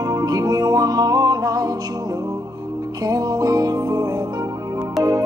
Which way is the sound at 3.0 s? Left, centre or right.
Right.